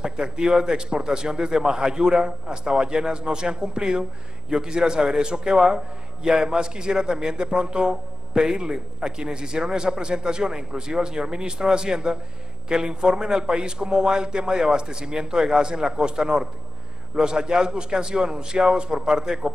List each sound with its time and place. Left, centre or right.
0.0 s a man's voice: centre